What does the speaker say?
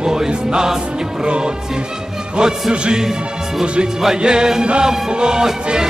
Из нас не против, хоть всю жизнь служить в военном флоте.